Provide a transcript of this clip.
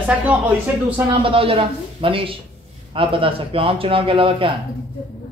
ऐसा क्यों? और इसे दूसरा नाम बताओ जरा मनीष, आप बता सकते हो आम चुनाव के अलावा क्या है?